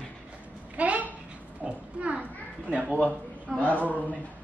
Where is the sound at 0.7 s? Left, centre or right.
Right.